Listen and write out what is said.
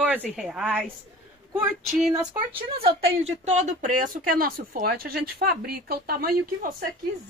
R$14. Cortinas, cortinas eu tenho de todo preço, que é nosso forte. A gente fabrica o tamanho que você quiser.